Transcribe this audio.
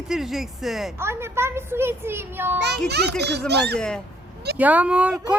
Getireceksin. Anne, ben bir su getireyim ya. Git getir kızım hadi. Yağmur koy.